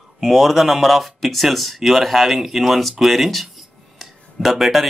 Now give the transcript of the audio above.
More the number of pixels you are having in 1 square inch, the better.